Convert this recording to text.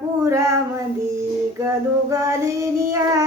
पुरामंदी गलुगली.